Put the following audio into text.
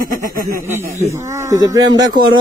তুই যে প্রেমটা করো।